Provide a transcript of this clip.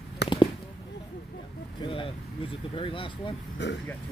Was it the very last one?